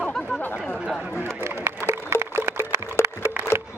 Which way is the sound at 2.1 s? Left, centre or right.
Right.